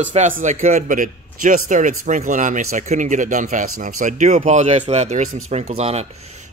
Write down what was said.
As fast as I could, but it just started sprinkling on me, so I couldn't get it done fast enough. So I do apologize for that. There is some sprinkles on it.